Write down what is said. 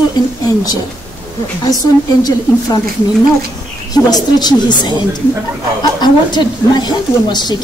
An angel. I saw an angel in front of me. Now he was stretching his hand. I wanted my hand when was shaking.